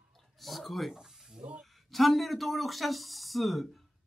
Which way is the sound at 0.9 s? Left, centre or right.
Centre.